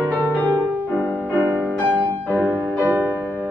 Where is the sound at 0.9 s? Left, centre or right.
Left.